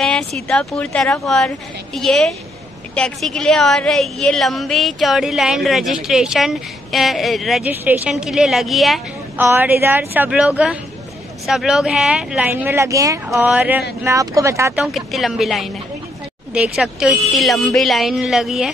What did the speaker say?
हैं सीतापुर तरफ और ये टैक्सी के लिए और ये लंबी चौड़ी लाइन रजिस्ट्रेशन के लिए लगी है। और इधर सब लोग हैं लाइन में लगे हैं और मैं आपको बताता हूँ कितनी लंबी लाइन है। देख सकते हो इतनी लंबी लाइन लगी है।